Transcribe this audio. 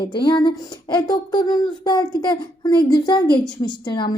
Yani doktorunuz belki de hani güzel geçmiştir.